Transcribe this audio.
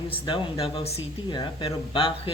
Daw ang Davao City ha, pero bakit?